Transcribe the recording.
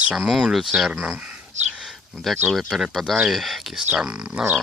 Саму люцерну. Деколи перепадає якісь там, ну,